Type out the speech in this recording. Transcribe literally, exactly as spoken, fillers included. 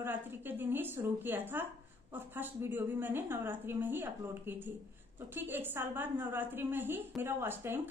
नवरात्रि के दिन ही शुरू किया था और फर्स्ट वीडियो भी मैंने नवरात्रि में ही अपलोड की थी। तो ठीक एक साल बाद नवरात्रि में ही मेरा वॉच टाइम।